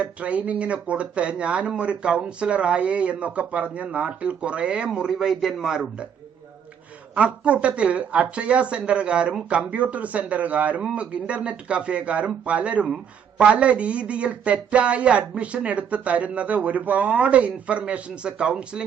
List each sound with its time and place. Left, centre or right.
0.0 s speech: right
5.1 s speech: centre
7.2 s speech: right